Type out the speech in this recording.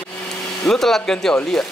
Lu telat ganti oli ya?